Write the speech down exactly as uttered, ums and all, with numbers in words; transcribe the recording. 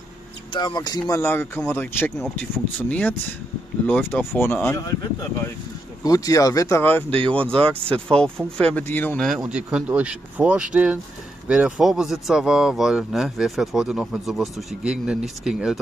Da mal Klimaanlage, können wir direkt checken, ob die funktioniert. Läuft auch vorne an. Hier Allwetterreifen. Gut, die Allwetterreifen, der Johann sagt, Z V Funkfernbedienung, ne? Und ihr könnt euch vorstellen, wer der Vorbesitzer war, weil, ne, wer fährt heute noch mit sowas durch die Gegend, ne? Nichts gegen ältere.